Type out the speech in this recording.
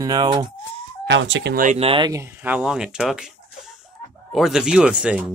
Know how a chicken laid an egg, how long it took, or the view of things.